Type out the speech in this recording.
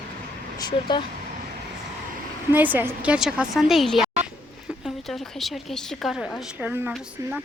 Şurada. Neyse, gerçek Hasan değil ya. Evet arkadaşlar, geçtik ağaçların arasından.